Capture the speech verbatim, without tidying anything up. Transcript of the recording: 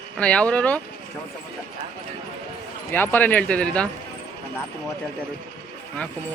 ಅಣ್ಣ, ಯಾವೂರವರು? ವ್ಯಾಪಾರ ಏನು ಹೇಳ್ತಾ ಇದ್ದೀರಿ ಇದಾ? ನಾಲ್ಕು ಮೂವತ್ತು ಹೇಳ್ತಾ. ನಾಲ್ಕು.